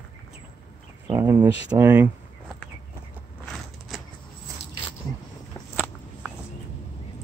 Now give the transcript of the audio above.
Find this thing.